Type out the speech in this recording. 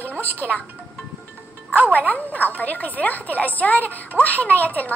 المشكلة. أولاً عن طريق زراعة الأشجار وحماية.